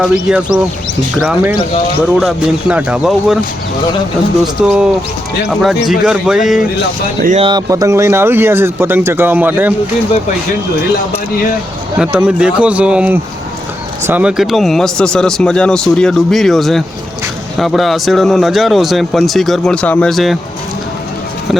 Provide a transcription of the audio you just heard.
આવી ગયા છો ગ્રામીણ બરોડા બેંકના ઢાબા ઉપર. દોસ્તો, આપણા જીગરભાઈ અહીંયા પતંગ લઈને આવી ગયા છે પતંગ ચકાવવા માટે. પૈસાની દોરી લાવવાની છે. અને તમે દેખો છો, આમ સામે કેટલો મસ્ત સરસ મજાનો સૂર્ય ડૂબી રહ્યો છે. આપણા આશેડોનો નજારો છે, પંછી ઘર પણ સામે છે. અને